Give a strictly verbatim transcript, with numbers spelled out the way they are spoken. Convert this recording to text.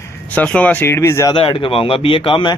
सरसों का सीड भी ज़्यादा ऐड करवाऊंगा। अभी ये कम है।